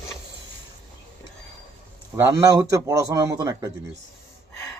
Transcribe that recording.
রান্না হচ্ছে পড়াশোনার মতন একটা জিনিস।